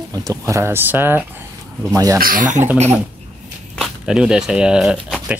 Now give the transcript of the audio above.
Untuk rasa lumayan enak nih teman-teman. Tadi udah saya tes.